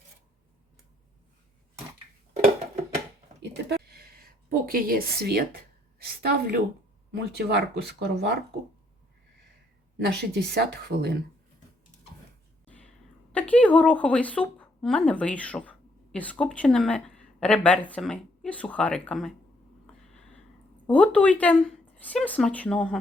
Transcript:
І тепер, поки є світ, ставлю мультиварку-скороварку на 60 хвилин. Такий гороховий суп у мене вийшов із копченими реберцями і сухариками. Готуйте! Всім смачного!